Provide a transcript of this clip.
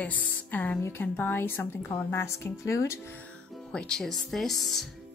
This, you can buy something called masking fluid, which is this.